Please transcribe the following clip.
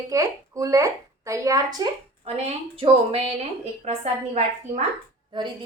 કે કુલેર તૈયાર છે. અને જો મેં એને એક પ્રસાદની વાટકીમાં ધરી દીધી.